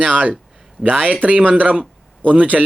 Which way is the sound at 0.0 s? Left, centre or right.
Right.